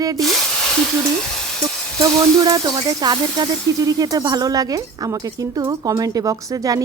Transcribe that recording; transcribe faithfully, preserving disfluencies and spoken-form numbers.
Ready খিচুড়ি। তো তো বন্ধুরা, তোমাদের কাদের কাদের খিচুড়ি খেতে ভালো লাগে আমাকে কিন্তু কমেন্টে বক্সে জানিয়ে।